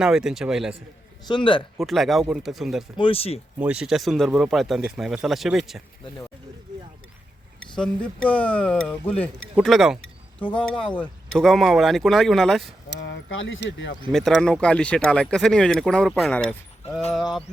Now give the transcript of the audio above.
नाव आहे त्यांच्या बैलाचं? सुंदर. कुठला आहे गाव कोणतं सुंदरचं? मुळशी. मुळशीच्या सुंदर बरोबर पळताना दिसणार. चला, शुभेच्छा. धन्यवाद. संदीप गुले. कुठलं गाव? थुगाव मावळ. थुगाव मावळ. आणि कुणाला घेऊन आलास? काली शेटी आपली. मित्रांनो, काली शेट आलाय. कसं नियोजन आहे? कोणावर पळणार आहे आज? आपली.